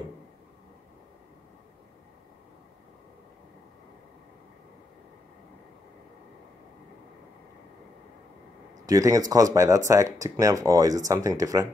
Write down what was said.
Do you think it's caused by that sciatic nerve or is it something different?